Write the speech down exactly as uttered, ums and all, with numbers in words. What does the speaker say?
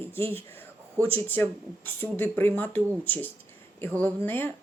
Їй хочеться всюди приймати участь. І головне,